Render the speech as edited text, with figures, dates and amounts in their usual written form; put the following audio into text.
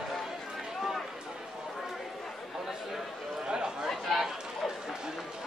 Honestly, if I had a heart attack from eating.